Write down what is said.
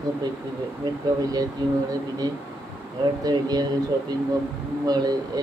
Metro വലിയ ടീമാണ്. പിന്നെ അവിടുത്തെ വലിയ ഷോപ്പിംഗ് മാള്.